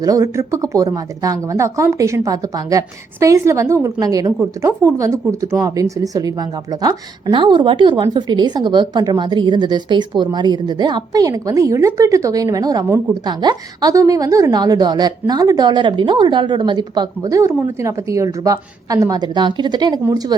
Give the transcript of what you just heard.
ஒரு ட்ரிப்புக்கு போகிற மாதிரி தான். அங்கே வந்து அகாமடேஷன் பார்த்துப்பாங்க. ஸ்பேஸில் வந்து உங்களுக்கு நாங்கள் இடம் கொடுத்துட்டோம், ஃபுட் வந்து கொடுத்துட்டோம் அப்படின்னு சொல்லிடுவாங்க. அவ்வளோதான். நான் ஒரு வாட்டி ஒரு 150 டேஸ் அங்கே ஒர்க் பண்ணுற மாதிரி இருந்தது, ஸ்பேஸ் போகிற மாதிரி இருந்தது. அப்போ எனக்கு வந்து இழப்பீட்டு தொகைன்னு வேணால் ஒரு அமௌண்ட் கொடுத்தாங்க. அதுவுமே வந்து ஒரு $4. $4 அப்படின்னா ஒரு டாலரோட மதிப்பு பார்க்கும்போது ஒரு 347 ரூபாய் அந்த மாதிரி தான். கிட்டத்தட்ட எனக்கு முடிச்சு.